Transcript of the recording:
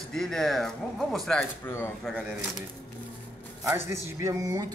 Dele é... Vamos mostrar a arte pra galera aí, velho. A arte desse gibi é muito